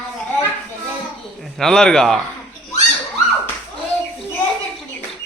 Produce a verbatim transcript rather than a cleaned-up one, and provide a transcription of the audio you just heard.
நல்லா இருக்கா?